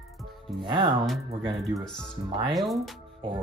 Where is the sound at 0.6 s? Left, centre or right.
Right.